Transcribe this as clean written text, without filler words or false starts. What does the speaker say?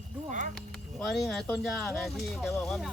ว่านี่ไงต้นหญ้าไงที่แกบอกว่ามี